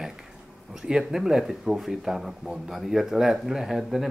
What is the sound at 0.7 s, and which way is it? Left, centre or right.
Speech, centre.